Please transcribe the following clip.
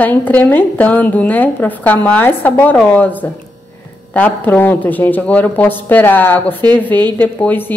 Tá incrementando, né? Para ficar mais saborosa. Tá pronto, gente. Agora eu posso esperar a água ferver e depois ir.